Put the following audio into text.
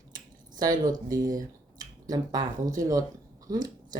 ใส่รสดี น้ำปลา ผงชูรส